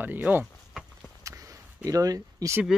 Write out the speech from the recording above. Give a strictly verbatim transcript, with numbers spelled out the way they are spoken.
말이요. 일월 이십일.